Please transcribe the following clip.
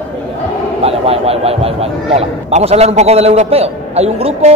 Vale, guay, guay, guay, guay, guay. Mola. Vamos a hablar un poco del europeo. Hay un grupo.